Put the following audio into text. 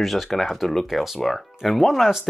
You're just gonna have to look elsewhere. And one last